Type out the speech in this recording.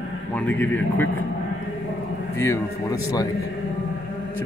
Wanted to give you a quick view of what it's like to